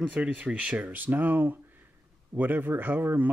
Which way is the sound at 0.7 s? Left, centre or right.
Right.